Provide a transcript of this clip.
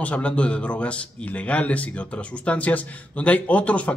Hablando de drogas ilegales y de otras sustancias, donde hay otros factores.